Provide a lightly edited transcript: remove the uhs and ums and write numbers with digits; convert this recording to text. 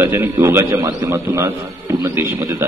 आणि योगाच्या माध्यमातून आज पूर्ण देशमध्ये.